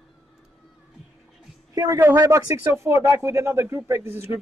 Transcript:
Here we go, Hibox 604 back with another group break. This is group